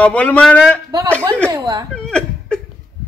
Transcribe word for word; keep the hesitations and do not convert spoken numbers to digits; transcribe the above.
Bɔli ma dɛ. Baga bɔli ma ɲi wa?